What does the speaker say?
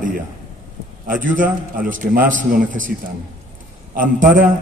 María, ayuda a los que más lo necesitan. Ampara.